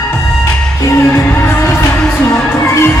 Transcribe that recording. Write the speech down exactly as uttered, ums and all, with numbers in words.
也人容易犯错，不一。